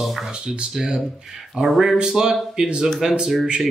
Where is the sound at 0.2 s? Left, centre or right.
Centre.